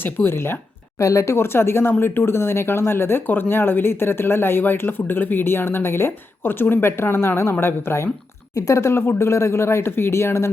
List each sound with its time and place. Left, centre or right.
0.0 s speech: left
8.5 s speech: left